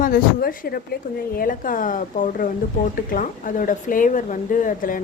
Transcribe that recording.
அந்த சுகர் சிரப்லேயே கொஞ்சம் ஏலக்காய் பவுட்ரு வந்து போட்டுக்கலாம். அதோடய ஃப்ளேவர் வந்து அதில்.